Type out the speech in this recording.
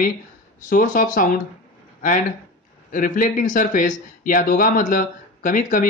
Source of sound and reflecting surface या दोघांमधलं कमीत कमी.